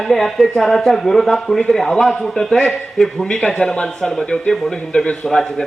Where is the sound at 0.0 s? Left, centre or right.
Centre.